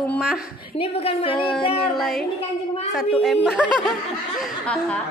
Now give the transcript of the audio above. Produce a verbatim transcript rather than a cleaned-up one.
Rumah Ini bukan Mak Nidar, senilai ini Kanjeng Mami. satu M.